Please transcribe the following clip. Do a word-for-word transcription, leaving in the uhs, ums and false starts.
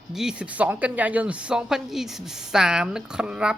ยี่สิบสอง กันยายน สองพันยี่สิบสาม นะครับ